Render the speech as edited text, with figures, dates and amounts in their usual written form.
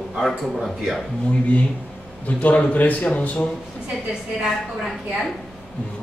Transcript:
Arco branquial. Muy bien. Doctora Lucrecia Monzón. Es el tercer arco branquial.